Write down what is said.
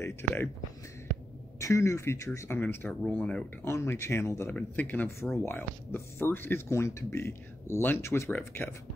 Today. Two new features I'm going to start rolling out on my channel that I've been thinking of for a while. The first is going to be Lunch with RevKev.